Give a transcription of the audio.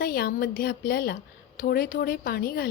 यामध्ये आपल्याला थोडे थोडे पाणी घालायचे.